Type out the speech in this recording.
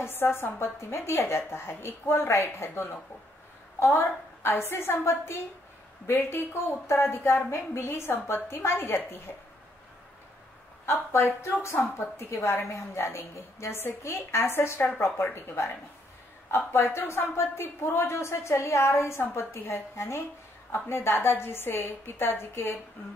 हिस्सा संपत्ति में दिया जाता है। इक्वल राइट है दोनों को। और ऐसी संपत्ति बेटी को उत्तराधिकार में मिली संपत्ति मानी जाती है। अब पैतृक संपत्ति के बारे में हम जानेंगे, जैसे कि एंसेस्ट्रल प्रॉपर्टी के बारे में। अब पैतृक संपत्ति पूर्वजों से चली आ रही संपत्ति है, यानी अपने दादाजी से, पिताजी के।